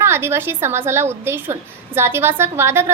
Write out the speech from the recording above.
आदिवासी समाजाला उद्देशून जातीवाचक वादग्रस्त.